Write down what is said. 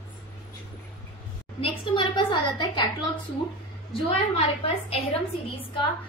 Next हमारे पास आ जाता है कैटलॉग सूट, जो है हमारे पास एहरम सीरीज का।